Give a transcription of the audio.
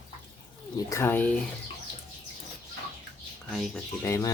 นี่ไข่ ไข่ก็สิได้มา